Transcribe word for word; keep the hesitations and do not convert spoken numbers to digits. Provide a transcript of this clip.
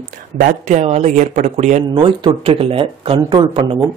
பாக்டீரியாவால் ஏற்படக்கூடிய நோய் தொற்றுகளை கண்ட்ரோல் பண்ணவும்.